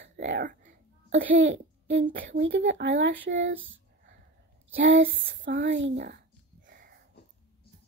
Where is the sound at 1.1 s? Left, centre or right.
Right.